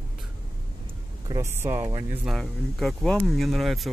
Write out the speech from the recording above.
Красава, не знаю, как вам, мне нравится.